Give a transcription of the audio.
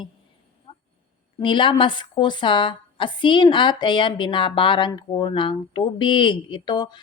Nilamas ko sa asin at ayan, binabaran ko ng tubig. Ito.